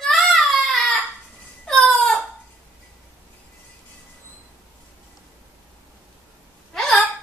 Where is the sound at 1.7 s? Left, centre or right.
Centre.